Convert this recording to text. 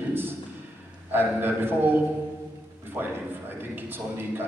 And before I leave, I think it's only